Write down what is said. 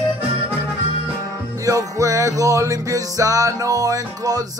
Yo juego limpio y sano en cosas.